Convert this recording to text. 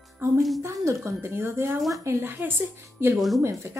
Aumentando el contenido de agua en las heces y el volumen fecal.